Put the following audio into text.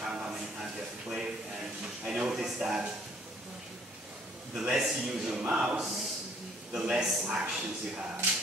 Count how many times you have to click, and I noticed that the less you use your mouse, the less actions you have.